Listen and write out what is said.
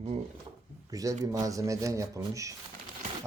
Bu güzel bir malzemeden yapılmış.